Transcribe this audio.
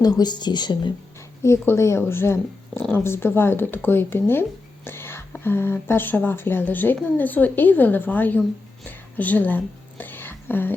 Густішими. І коли я вже взбиваю до такої піни, перша вафля лежить на низу і виливаю желе.